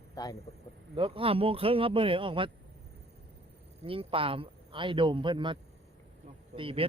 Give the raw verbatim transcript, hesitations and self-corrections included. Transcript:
ตายนี่ปรากฏ เลิกห้าโมงครึ่งครับเมื่อนี้ออกมา ยิงป่าไอ้โดมเพิ่นมาตีเบ็ด.